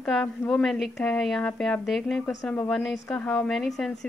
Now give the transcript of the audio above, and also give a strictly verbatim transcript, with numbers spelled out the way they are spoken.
का वो मैंने लिखा है यहाँ पे, आप देख लें। Question number one है इसका, how many senses।